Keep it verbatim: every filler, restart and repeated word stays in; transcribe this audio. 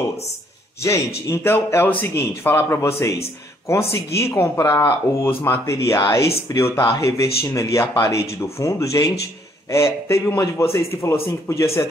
Gente, então é o seguinte, falar pra vocês. Consegui comprar os materiais pra eu tá revestindo ali a parede do fundo, gente. É, teve uma de vocês que falou assim que podia ser